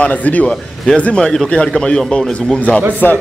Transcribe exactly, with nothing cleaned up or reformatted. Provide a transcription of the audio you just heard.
Anazidiwa, ni lazima itokee hali kama hiyo ambayo unazungumza hapo. Sasa.